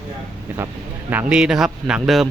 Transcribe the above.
นะครับหนังดีนะครับ หนังเดิม